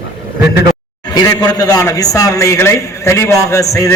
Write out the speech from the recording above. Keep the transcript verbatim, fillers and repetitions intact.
ரெண்டு இதை குறித்ததான விசாரணைகளை தெளிவாக செய்து.